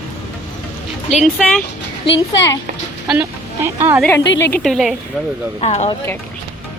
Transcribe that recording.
Lindsay, Lindsay വന്നു. ആ, അത് രണ്ടും ഇല്ലേ കിട്ടൂലേ? ആ, ഓക്കെ ഓക്കെ.